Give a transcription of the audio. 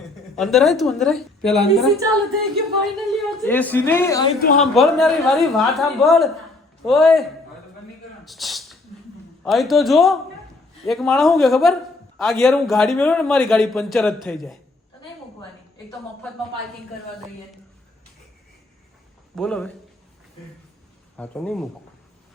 અંદર આય તું, અંદર આય, પેલા અંદર આય. ચાલુ થઈ ગયું ફાઇનલી આજે. એ સીધી અહીં તું સાંભળ, મારી વાત સાંભળ. ઓય, અહીં તો જો, એક માણસ શું કે ખબર? આ ઘેર હું ગાડી મેળો ને મારી ગાડી પંચર જ થઈ જાય. તો નહીં મૂકવાની. એક તો મફતમાં પાર્કિંગ કરવા દઈએ. બોલો હવે. હા, તો નહીં મૂકું.